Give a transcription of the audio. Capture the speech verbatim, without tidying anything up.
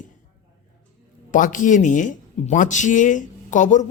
পাকিয়ে নিয়ে বাঁচিয়ে কবর।